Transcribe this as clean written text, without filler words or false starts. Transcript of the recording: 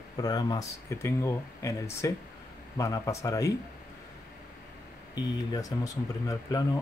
Programas que tengo en el C van a pasar ahí. Y le hacemos un primer plano.